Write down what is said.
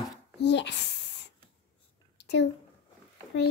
Yes. 2, 3.